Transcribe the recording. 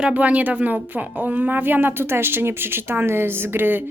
Była niedawno omawiana, tutaj jeszcze nie przeczytany z gry.